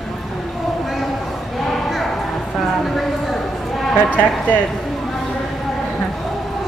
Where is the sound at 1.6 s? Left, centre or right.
Centre.